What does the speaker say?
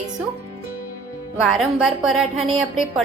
લઈશું. વારંવાર પરાઠાને આપણે